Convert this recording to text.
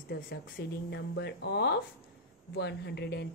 The succeeding number of 100.